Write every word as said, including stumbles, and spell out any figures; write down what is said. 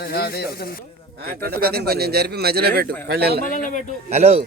గణపతిని కొంచెం జరిపి మధ్యలో పెట్టు పళ్ళెల్లో. హలో.